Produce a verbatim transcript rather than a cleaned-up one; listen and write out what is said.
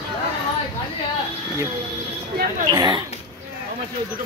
ये।